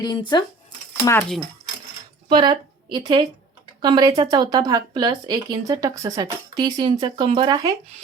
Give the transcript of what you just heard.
Inch margin. परत इथे कमरेचा चौथा भाग प्लस 1 इंच टक्ससाठी 30 इंच कंबर आहे.